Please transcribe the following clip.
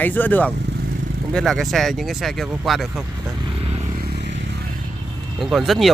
Giữa đường. Không biết là những cái xe kia có qua được không. Đây. Nhưng còn rất nhiều.